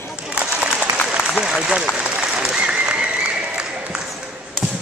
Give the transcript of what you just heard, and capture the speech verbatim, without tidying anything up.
Yeah, I got it. I got it.